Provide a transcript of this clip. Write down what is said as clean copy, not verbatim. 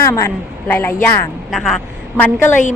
มันหลาย ๆ อย่างนะคะ มันก็เลย